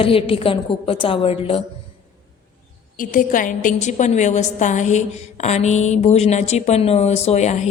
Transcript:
हे ठिकाण खूपच आवडलं. इथे कॅन्टीनची पण व्यवस्था आहे आणि भोजनाची पण सोय आहे.